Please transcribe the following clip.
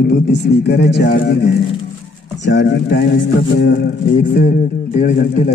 Bluetooth speaker है, charging है। Charging time इसका 1 से 1.5 घंटे।